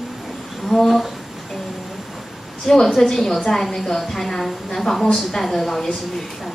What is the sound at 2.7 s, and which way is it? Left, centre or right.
A woman's voice, centre.